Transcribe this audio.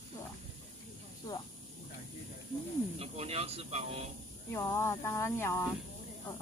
是啊，是啊。老婆，你要吃饱哦。有，当然有啊。